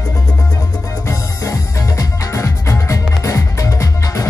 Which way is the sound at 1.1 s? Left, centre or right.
Left.